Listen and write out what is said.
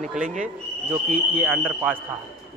निकलेंगे, जो कि ये अंडरपास था।